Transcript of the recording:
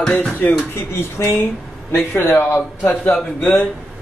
Is to keep these clean, make sure they're all touched up and good.